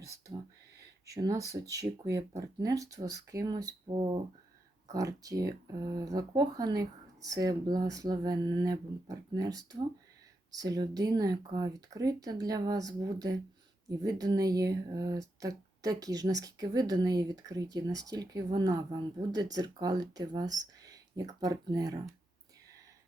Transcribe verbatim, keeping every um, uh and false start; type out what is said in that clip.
Що нас очікує партнерство з кимось по карті е, закоханих. Це благословенне небом партнерство. Це людина, яка відкрита для вас буде, і ви до неї е, так, такі ж, наскільки ви до неї відкриті, настільки вона вам буде дзеркалити вас як партнера.